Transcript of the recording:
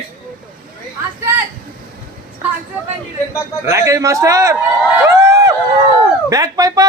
Rakesh master, back piper.